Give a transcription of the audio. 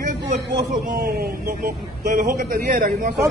Tu esposo no te dejó que te dieran y no hace?